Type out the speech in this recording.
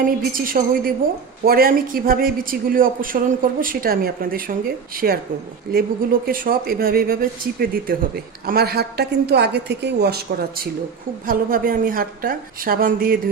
আমি বিচি সহই দেব। পরে আমি কিভাবে এই বিচিগুলি অপসারণ করব সেটা আমি আপনাদের সঙ্গে শেয়ার করব। লেবুগুলোকে সব এভাবে এভাবে চিপে দিতে হবে। আমার হাতটা কিন্তু আগে থেকেই ওয়াশ করা ছিল, খুব ভালোভাবে আমি হাতটা সাবান দিয়ে ধুয়ে।